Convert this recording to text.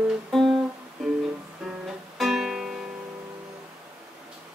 (no speech)